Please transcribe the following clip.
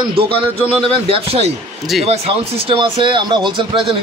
দোকানের জন্য নেবেন, ব্যবসায়ী, জি। এবার সাউন্ড সিস্টেম আছে, আমরা হোলসেল প্রাইসে।